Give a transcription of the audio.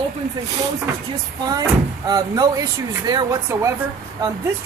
Opens and closes just fine. No issues there whatsoever. This